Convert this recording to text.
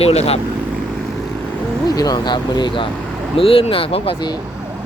ร็วเลยครับ อุ้ยพี่น้องครับมื้อนี้ก็มื้ออื่นนะผมก็สิ